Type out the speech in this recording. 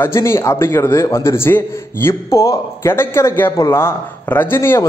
ரஜினி அப்படிங்கிறது வந்துருச்சு. இப்போ கிடைக்கிற கேப்பெல்லாம் ரஜினியை.